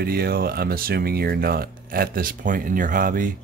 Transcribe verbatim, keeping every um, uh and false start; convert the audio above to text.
Video, I'm assuming you're not at this point in your hobby.